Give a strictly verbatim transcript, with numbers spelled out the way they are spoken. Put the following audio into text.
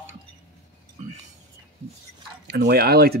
And the way I like to